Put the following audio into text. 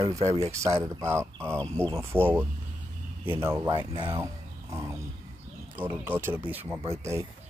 Very, very excited about moving forward, you know, right now. Go to the beach for my birthday.